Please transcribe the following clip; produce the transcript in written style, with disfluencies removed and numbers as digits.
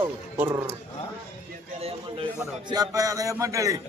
चहा प्यायला या मंडळी.